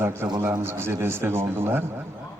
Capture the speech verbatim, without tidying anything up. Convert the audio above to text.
Akrabalarımız bize destek oldular.